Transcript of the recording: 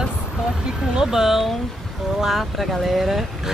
Tô aqui com o Lobão. Olá pra galera.